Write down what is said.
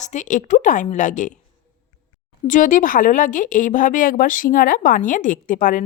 আসতে একটু টাইম লাগে। যদি ভালো লাগে এইভাবে একবার সিঙ্গারা বানিয়ে দেখতে পারেন।